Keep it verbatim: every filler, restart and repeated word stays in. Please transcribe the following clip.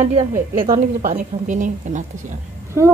Dia lek Tony cepakne gantine kena atus ya.